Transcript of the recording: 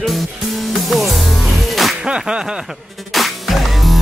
Good boy.